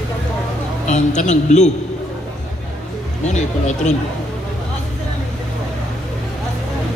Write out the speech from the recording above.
Ang kanang blue. Mo na i-pull out ron.